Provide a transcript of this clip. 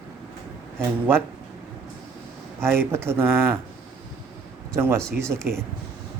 แห่งวัด ไพพัฒนา จังหวัดศรีสะเกษ